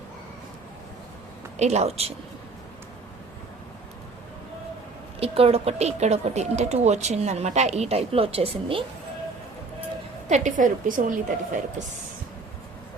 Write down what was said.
ఇలా వచ్చింది. ఇక్కడ ఒకటి, ఇక్కడ ఒకటి, అంటే 2 వచ్చింది అనమాట. ఈ టైప్లో వచ్చేసింది. 35 rupees, only 35 rupees.